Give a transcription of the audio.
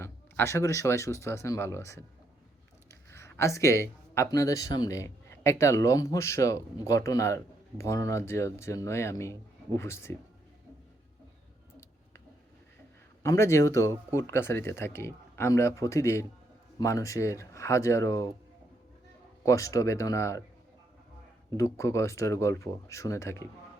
আশা করি সবাই সুস্থ আছেন, ভালো আছেন। আজকে আপনাদের সামনে একটা লোমহর্ষ ঘটনার বর্ণনা দেওয়ার জন্যই আমি উপস্থিত। আমরা যেহেতু কোর্ট কাছারিতে থাকি, আমরা প্রতিদিন মানুষের হাজারো কষ্ট বেদনার দুঃখ কষ্টের গল্প শুনে থাকি।